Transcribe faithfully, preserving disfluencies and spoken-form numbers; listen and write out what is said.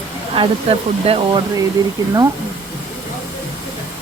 അടുത്ത food order ചെയ്തിരിക്കുന്നു.